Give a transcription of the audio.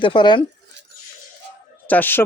পারেন 400।